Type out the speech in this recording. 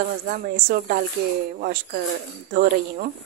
समझना, मैं सोप डाल के वॉश कर धो रही हूँ।